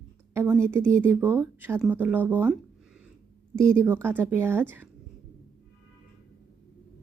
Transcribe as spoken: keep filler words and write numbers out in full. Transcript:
এবং এতে দিয়ে দিব স্বাদ মতো লবণ, দিয়ে দিব কাঁচা পেঁয়াজ।